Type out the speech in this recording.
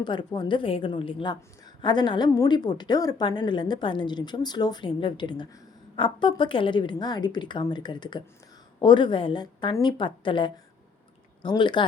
பருப்பும் வந்து வேகணும் இல்லைங்களா? அதனால் மூடி போட்டுட்டு ஒரு 12லேருந்து 15 நிமிஷம் ஸ்லோ ஃப்ளேமில் விட்டுடுங்க. அப்பப்போ கிளறி விடுங்க, அடி பிடிக்காமல் இருக்கிறதுக்கு. ஒரு வேளை தண்ணி பத்தலை உங்களுக்கு.